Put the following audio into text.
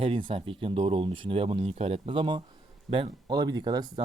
Her insan fikrinin doğru olduğunu düşünür ve bunu inkar etmez ama ben olabildiği kadar size